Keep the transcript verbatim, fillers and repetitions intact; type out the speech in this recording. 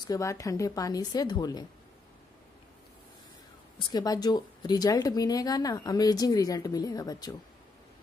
उसके बाद ठंडे पानी से धो लें। उसके बाद जो रिजल्ट मिलेगा ना, अमेजिंग रिजल्ट मिलेगा बच्चों।